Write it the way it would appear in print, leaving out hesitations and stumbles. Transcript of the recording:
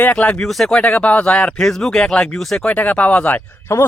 1 লাখ ভিউসে কয় টাকা পাওয়া যায় আর ফেসবুকে 1 লাখ ভিউসে কয় টাকা পাওয়া যায়, সমস্ত।